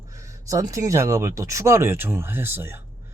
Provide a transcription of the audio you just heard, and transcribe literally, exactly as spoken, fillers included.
썬팅 작업을 또 추가로 요청을 하셨어요.